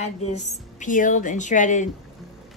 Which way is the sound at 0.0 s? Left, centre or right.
Left.